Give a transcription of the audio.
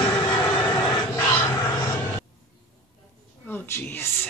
Oh, jeez.